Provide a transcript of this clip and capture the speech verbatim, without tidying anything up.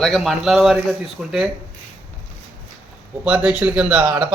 అలాగే మండలాల వారీగా తీసుకుంటే ఉపాధ్యక్షుల కింద అడప.